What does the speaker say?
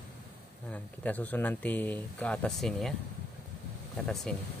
Nah, kita susun nanti ke atas sini ya, ke atas sini.